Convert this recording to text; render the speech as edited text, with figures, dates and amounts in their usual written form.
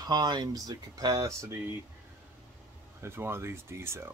Times the capacity as one of these DCells.